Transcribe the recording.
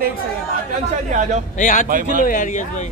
आकांक्षा जी आ जाओ। नहीं, हाथ पीछे लो यार, यश भाई।